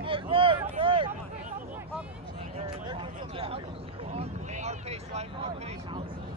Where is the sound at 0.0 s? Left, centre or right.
Centre.